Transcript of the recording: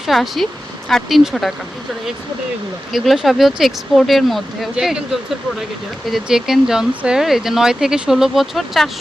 280 আর 300 টাকা। 300 টাকা এক্সপোর্টের এগুলো। এগুলো সবই হচ্ছে এক্সপোর্টের মধ্যে। ওকে, জ্যাক এন্ড জোন্সের প্রোডাক্ট এটা। এই যে জেক এন্ড জনসের, এই যে 9 থেকে 16 বছর।